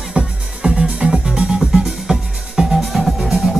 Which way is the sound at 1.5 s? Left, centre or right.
Centre.